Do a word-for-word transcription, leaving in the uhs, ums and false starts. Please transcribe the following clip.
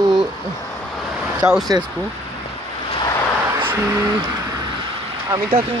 Ceaușescu. Și am intrat în